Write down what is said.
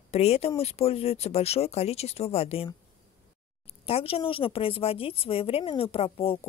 При этом используется большое количество воды. Также нужно производить своевременную прополку.